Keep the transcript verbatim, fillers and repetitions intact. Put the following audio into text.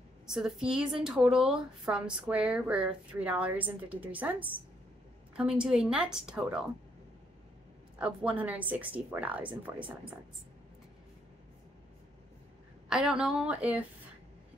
So the fees in total from Square were three dollars and fifty-three cents, coming to a net total of one hundred sixty-four dollars and forty-seven cents. I don't know if